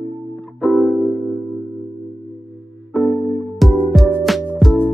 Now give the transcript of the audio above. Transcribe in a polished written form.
(no speech)